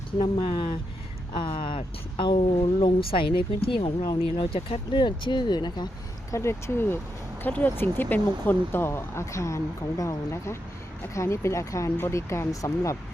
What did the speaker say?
นำมา เอาลงใส่ในพื้นที่ของเราเนี่ยเราจะคัดเลือกชื่อนะคะ คัดเลือกชื่อ คัดเลือกสิ่งที่เป็นมงคลต่ออาคารของเรานะคะ อาคารนี้เป็นอาคารบริการสำหรับ